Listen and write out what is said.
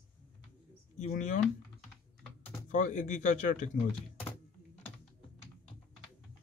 Union for Agriculture Technology.